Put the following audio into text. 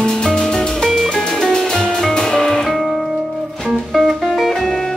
(no speech)